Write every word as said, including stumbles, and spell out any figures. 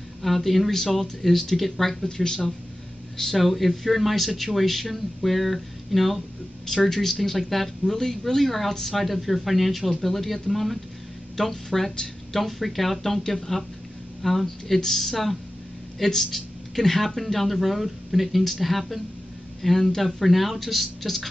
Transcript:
Uh, the end result is to get right with yourself. So if you're in my situation where, you know, surgeries, things like that really, really are outside of your financial ability at the moment, don't fret, don't freak out, don't give up. Uh, it's, uh, it's can happen down the road when it needs to happen. And, uh, for now, just, just